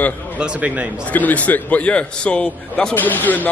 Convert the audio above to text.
Lots of big names. It's gonna be sick. But yeah, so that's what we're gonna be doing now.